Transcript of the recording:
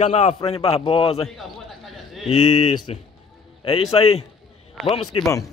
Canal Afrânio Barbosa. Isso. É isso aí. Vamos que vamos.